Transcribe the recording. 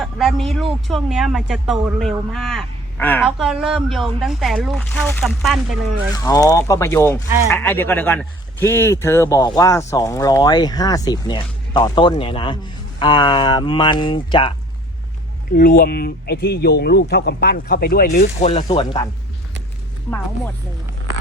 แล้วนี้ลูกช่วงเนี้ยมันจะโตเร็วมาก เขาก็เริ่มโยงตั้งแต่ลูกเท่ากำปั้นไปเลย อ๋อ ก็มาโยง เออ อ่ะเดี๋ยวก่อนเดี๋ยวก่อนที่เธอบอกว่า 250 เนี่ย ต่อต้นเนี่ยนะ มันจะรวมไอ้ที่โยงลูกเท่ากำปั้นเข้าไปด้วยหรือคนละส่วนกัน เหมาหมดเลย